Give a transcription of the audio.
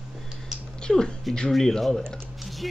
Julie Lover.